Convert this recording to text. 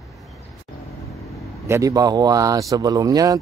Jadi bahwa sebelumnya